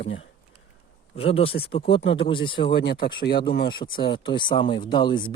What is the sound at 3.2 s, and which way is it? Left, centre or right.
Speech, left.